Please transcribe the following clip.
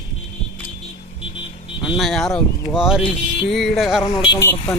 ಅಣ್ಣ ಯಾರೋ ಭಾರಿ ಸ್ಪೀಡಾಗ ಯಾರೋ ನೋಡ್ಕೊಂಡ್ ಬರ್ತಾನೆ.